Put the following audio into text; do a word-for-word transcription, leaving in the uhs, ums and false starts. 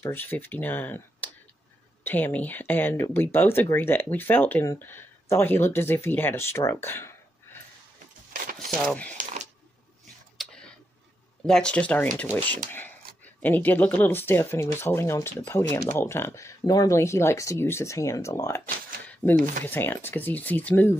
fifty-nine, Tammy, and we both agreed that we felt and thought he looked as if he'd had a stroke. So that's just our intuition. And he did look a little stiff, and he was holding on to the podium the whole time. Normally, he likes to use his hands a lot, move his hands, 'cause he's, he's moved.